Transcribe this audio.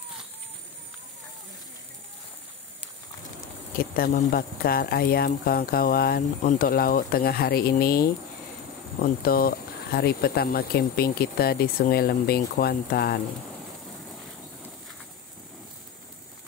Kita membakar ayam kawan-kawan untuk lauk tengah hari ini, untuk hari pertama camping kita di Sungai Lembing, Kuantan.